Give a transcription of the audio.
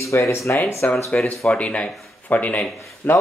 Square is 9, 7 square is 49. Now